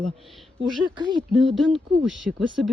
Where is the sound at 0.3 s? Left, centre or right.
Centre.